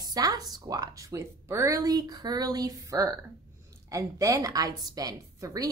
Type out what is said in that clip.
Sasquatch with burly, curly fur. And then I'd spend 3